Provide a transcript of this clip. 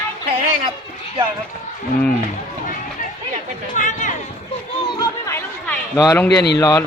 แข็งแรงครับยอดครับ รอโรงเรียนนี่รอ